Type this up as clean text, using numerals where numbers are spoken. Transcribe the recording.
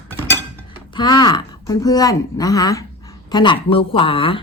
ถ้าเพื่อนๆนะคะ ถนัดมือขวา